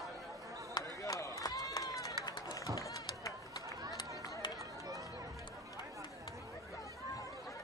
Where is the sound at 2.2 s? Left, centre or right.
Left.